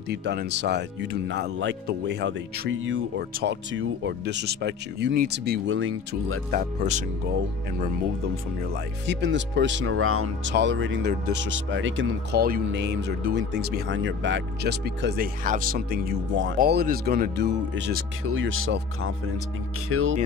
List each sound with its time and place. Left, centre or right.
0.1 s speech: right
6.5 s speech: right
9.0 s speech: right
10.5 s speech: right